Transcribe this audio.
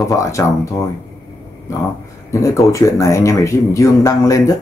Vợ chồng thôi. Đó, những cái câu chuyện này anh em hiệp sĩ Bình Dương đăng lên rất.